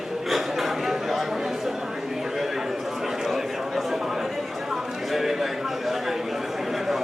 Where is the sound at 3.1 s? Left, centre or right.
Centre.